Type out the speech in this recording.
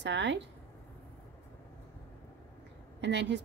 Side. And then his